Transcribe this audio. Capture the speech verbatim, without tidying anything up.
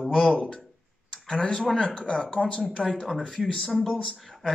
World. And I just want to uh, concentrate on a few symbols.